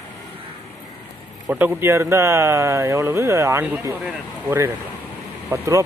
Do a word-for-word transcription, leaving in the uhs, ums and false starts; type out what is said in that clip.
பொட்டைக்குட்டியாக இருந்தால் எவ்வளவு? ஆண்குட்டி ஒரே ரேட் தான். பத்து ரூபா.